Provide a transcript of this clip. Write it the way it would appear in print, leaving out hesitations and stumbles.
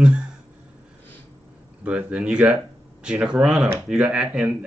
But then you got Gina Carano. You got and